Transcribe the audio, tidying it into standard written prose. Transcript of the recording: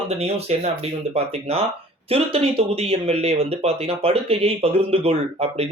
அந்த நியூஸ் என்ன அப்படின்னு வந்து பாத்தீங்கன்னா, திருத்தணி தொகுதி எம்எல்ஏ வந்து பாத்தீங்கன்னா படுக்கையை பகிர்ந்து கொள் அப்படின்னு.